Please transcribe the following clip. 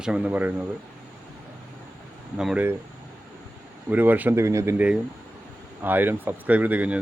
എന്ന് പറയുന്നത് നമ്മുടെ ഒരു വർഷം തികഞ്ഞതിന്റെയും 1000 സബ്സ്ക്രൈബർ.